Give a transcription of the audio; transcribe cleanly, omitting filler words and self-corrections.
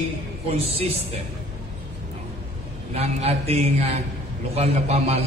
Consistent, no, ng ating lokal na pamahalaan.